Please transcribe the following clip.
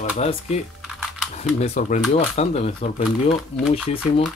La verdad es que me sorprendió bastante, me sorprendió muchísimo.